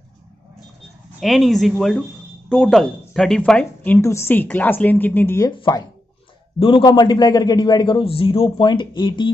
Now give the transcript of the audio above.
N is equal to total 35 into C, class length कितनी दी है 5, दोनों का मल्टीप्लाई करके डिवाइड करो, 0.85।